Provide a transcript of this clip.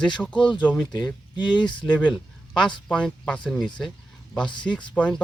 যে সকল জমিতে পিএইচ লেভেল 5.5-এর নিচে বা 6.